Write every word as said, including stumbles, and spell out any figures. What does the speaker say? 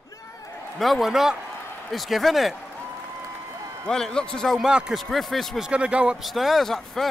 No, we're not. He's given it. Well, it looks as though Marcus Griffiths was going to go upstairs at first.